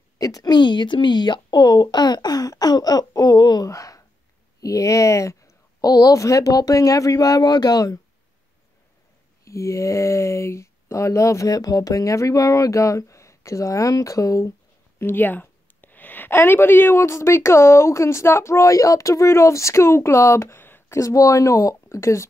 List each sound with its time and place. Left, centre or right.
0.2 s a woman's voice: left
1.7 s speech: left
9.4 s speech: left
15.0 s a sound: left
16.3 s a woman's voice: left
20.5 s a sound: left
21.0 s speech: left